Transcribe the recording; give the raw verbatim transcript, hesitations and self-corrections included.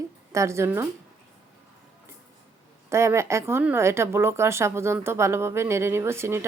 তার জন্য। তাই আমি এখন এটা ব্লক আসা পর্যন্ত ভালোভাবে নেড়ে নিব চিনিটা।